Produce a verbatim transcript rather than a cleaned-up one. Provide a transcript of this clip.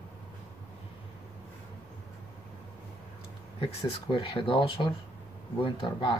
X square حداشر point أربعة.